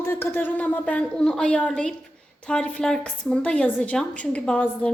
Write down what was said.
Aldığı kadar un ama ben unu ayarlayıp tarifler kısmında yazacağım. Çünkü bazılarını